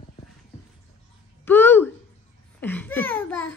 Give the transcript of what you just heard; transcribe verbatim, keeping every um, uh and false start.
Boo! Boo.